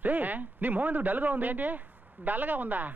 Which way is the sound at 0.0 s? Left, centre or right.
Right.